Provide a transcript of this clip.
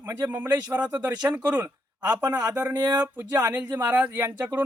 म्हणजे ममलेश्वराचं दर्शन करून आपण आदरणीय पूज्य अनिलजी महाराज यांच्याकडून.